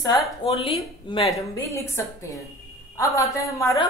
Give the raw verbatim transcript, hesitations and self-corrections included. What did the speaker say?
Sir, only madam भी लिख सकते हैं। अब आता है हमारा।